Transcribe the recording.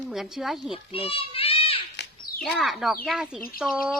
เหมือนเชื้อเห็ดเลย หญ้าดอกหญ้าสิงโต